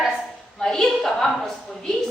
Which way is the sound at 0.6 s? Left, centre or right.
Centre.